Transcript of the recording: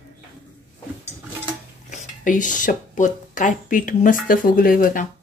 आई शपथ, काय पीठ मस्त फुगलंय बघा.